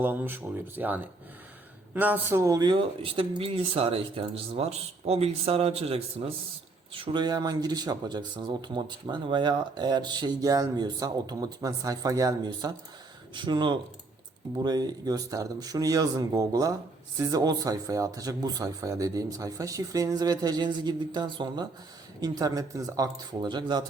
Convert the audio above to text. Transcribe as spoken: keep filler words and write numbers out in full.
Bağlanmış oluyoruz. Yani nasıl oluyor? İşte bilgisayara ihtiyacınız var. O bilgisayarı açacaksınız. Şuraya hemen giriş yapacaksınız otomatikman veya eğer şey gelmiyorsa, otomatikman sayfa gelmiyorsa şunu burayı gösterdim. Şunu yazın Google'a. Sizi o sayfaya atacak. Bu sayfaya dediğim sayfa. Şifrenizi ve T C'nizi girdikten sonra internetiniz aktif olacak. Zaten.